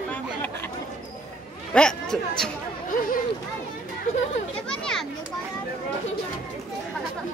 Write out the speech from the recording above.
ए।